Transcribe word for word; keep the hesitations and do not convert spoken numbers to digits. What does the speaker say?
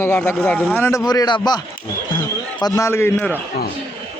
అనంతపూర్ ఈడ అబ్బా పద్నాలుగు ఇన్నూరు.